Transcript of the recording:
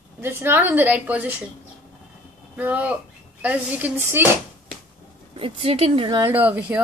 That's not in the right position. Now, as you can see, it's written Ronaldo over here.